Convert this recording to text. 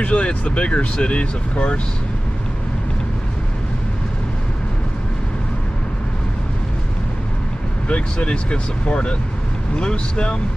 Usually it's the bigger cities, of course. Big cities can support it. Bluestem?